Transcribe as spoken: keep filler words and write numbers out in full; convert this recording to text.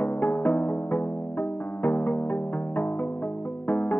(no speech)